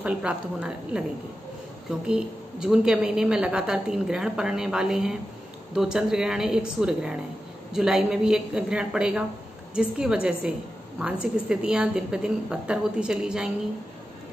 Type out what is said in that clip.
फल प्राप्त होना लगेंगे, क्योंकि जून के महीने में लगातार 3 ग्रहण पड़ने वाले हैं, 2 चंद्र ग्रहण है, 1 सूर्य ग्रहण है। जुलाई में भी एक ग्रहण पड़ेगा, जिसकी वजह से मानसिक स्थितियां दिन पर दिन बदतर होती चली जाएंगी।